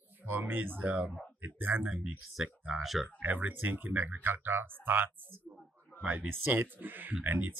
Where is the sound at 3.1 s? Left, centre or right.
Right.